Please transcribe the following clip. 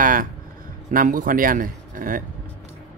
5 mũi khoan đen này. Đấy.